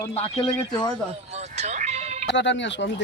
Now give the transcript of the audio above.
নাকে লেগেছে হয় দা। টাকাটা নিয়ে আসো, আমি।